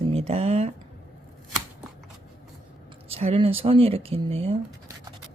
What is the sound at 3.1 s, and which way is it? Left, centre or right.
Speech, right.